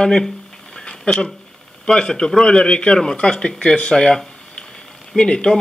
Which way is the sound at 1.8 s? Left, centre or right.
Centre.